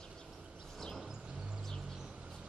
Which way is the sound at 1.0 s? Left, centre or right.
Centre.